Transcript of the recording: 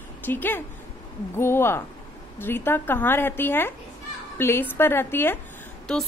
ठीक है, गोवा। रीता कहाँ रहती है? प्लेस पर रहती है। तो।